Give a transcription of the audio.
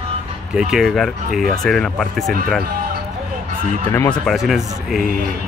Que hay que hacer en la parte central. Si tenemos separaciones.